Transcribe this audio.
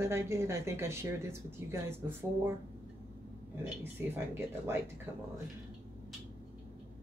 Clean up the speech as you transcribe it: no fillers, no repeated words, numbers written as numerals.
That I did. I think I shared this with you guys before. And let me see if I can get the light to come on.